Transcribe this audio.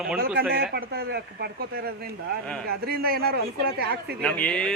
ಮಣ್ಣು ಕಂದಾಯ ಪಡ್ಕೋತಾ ಇರೋದ್ರಿಂದ ನಿಮ್ಗೆ ಅದರಿಂದ ಏನಾದ್ರು ಅನುಕೂಲತೆ ಆಗ್ತಿದೆಯಾ? ನಮ್ಗೆ.